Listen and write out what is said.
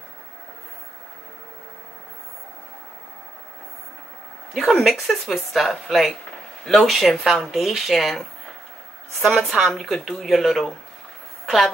You can mix this with stuff like lotion, foundation. Summertime, you could do your little clever.